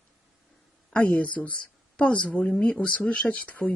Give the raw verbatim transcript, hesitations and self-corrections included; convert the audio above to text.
A Jezus, pozwól mi usłyszeć Twój